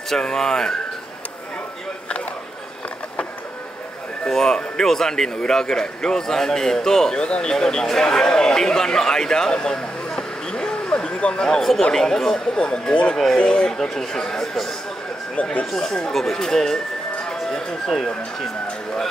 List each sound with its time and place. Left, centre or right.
0.1 s a man's voice: centre
4.2 s a man's voice: centre
7.5 s a man's voice: centre
11.0 s a sound: left
11.4 s a man's voice: centre
12.5 s speech: left
13.7 s a man's voice: centre
15.7 s a man's voice: centre